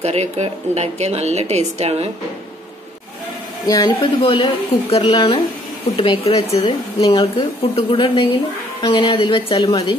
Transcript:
കറിയൊക്കെ ഉണ്ടാക്കിയാൽ നല്ല ടേസ്റ്റാണ്. ഞാനിപ്പോൾ ഇതുപോലെ കുക്കറിലാണ് പുട്ട് മേക്കർ വെച്ചത്. നിങ്ങൾക്ക് പുട്ടുകൂടെ ഉണ്ടെങ്കിൽ അങ്ങനെ അതിൽ വെച്ചാലും മതി.